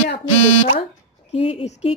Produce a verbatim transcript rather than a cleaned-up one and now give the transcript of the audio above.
आपने देखा कि इसकी।